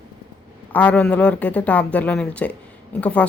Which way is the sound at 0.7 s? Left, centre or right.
Centre.